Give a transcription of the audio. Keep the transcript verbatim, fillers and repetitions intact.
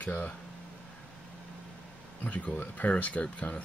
uh, what do you call it, a periscope kind of.